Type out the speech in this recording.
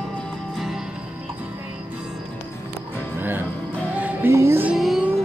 Amen. Amazing.